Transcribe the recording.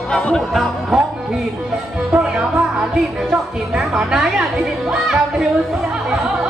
ผู้นำท้องถิ่น เปิ้นว่าลิ้นชอบกิ๋นน้ำหมาไหนอะ ลิ้นกับเดียวเสีย